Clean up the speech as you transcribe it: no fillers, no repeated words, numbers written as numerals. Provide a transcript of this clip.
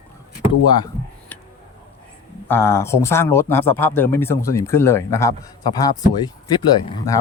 ตัว โครงสร้างรถนะครับ สภาพเดิมไม่มีสนิมขึ้นเลยนะครับ สภาพสวยกริบเลยนะครับ